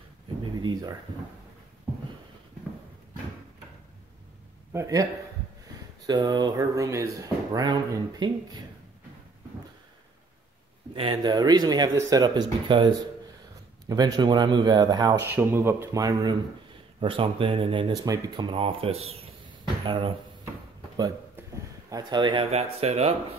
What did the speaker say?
Maybe these are. But yeah. So her room is brown and pink. And the reason we have this set up is because eventually when I move out of the house, she'll move up to my room or something, and then this might become an office. I don't know. But that's how they have that set up.